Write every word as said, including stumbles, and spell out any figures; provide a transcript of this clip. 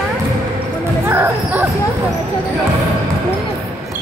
Cuando le dio esa explosión, se agachó de los puños.